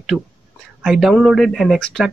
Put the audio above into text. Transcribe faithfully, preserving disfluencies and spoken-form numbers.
two. I downloaded and extracted.